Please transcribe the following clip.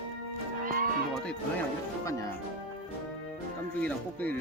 이거 어떻게 고양이랑 이렇게 똑같냐? 깜둥이랑 꼭둥이를.